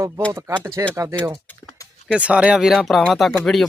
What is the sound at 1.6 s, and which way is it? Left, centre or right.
Typing, left.